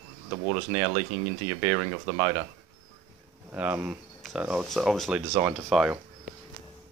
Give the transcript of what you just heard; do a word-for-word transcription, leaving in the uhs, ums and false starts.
The water's now leaking into your bearing of the motor. Um, so it's obviously designed to fail.